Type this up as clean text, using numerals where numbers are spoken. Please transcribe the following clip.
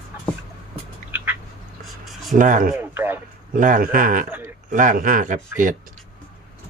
ล่าง เน้นแปด ล่าง 5 ล่าง 5 กับ 7